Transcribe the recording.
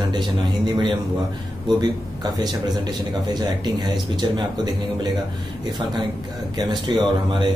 Presentation है, Hindi medium हुआ, वो भी काफ़ी अच्छा प्रेजेंटेशन है, काफ़ी अच्छा एक्टिंग है। इस पिक्चर में आपको देखने को मिलेगा इरफान खान केमिस्ट्री और हमारे।